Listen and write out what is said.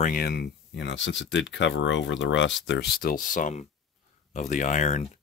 Bring in, you know, since it did cover over the rust, there's still some of the iron.